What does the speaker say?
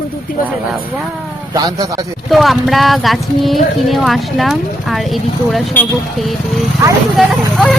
তো আমরা গাছ নিয়ে কিনেও আসলাম, আর এদিকে ওরা সব খেয়ে টেয়ে চলে এসেছে।